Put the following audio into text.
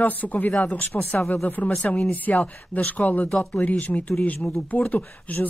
Nosso convidado responsável da formação inicial da Escola de Hoteleirismo e Turismo do Porto, José.